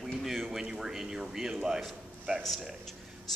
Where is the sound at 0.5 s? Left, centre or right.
Centre.